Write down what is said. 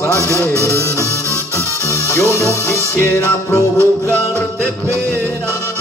A creer. Yo no quisiera provocarte pena.